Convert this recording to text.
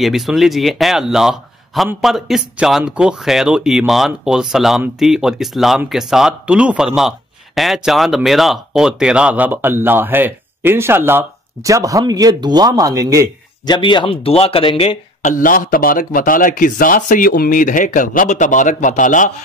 ये भी सुन लीजिए। ए अल्लाह, हम पर इस चांद को खैर ईमान और सलामती और इस्लाम के साथ तुलू फरमा। ए चांद, मेरा और तेरा रब अल्लाह है। इंशाअल्लाह जब हम ये दुआ मांगेंगे, जब ये हम दुआ करेंगे, अल्लाह तबारक व तआला की ज़ात से ये उम्मीद है कि रब तबारक व तआला।